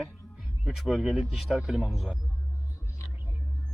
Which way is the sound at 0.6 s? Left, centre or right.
Centre.